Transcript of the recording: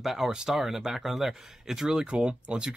or a star in the background there. It's really cool. Once you